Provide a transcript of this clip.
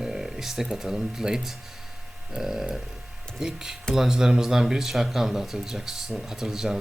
İstek atalım. Delete. İlk kullanıcılarımızdan biri Çakan'da hatırlayacağınız.